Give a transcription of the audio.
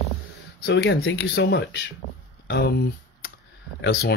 So again, thank you so much. I also want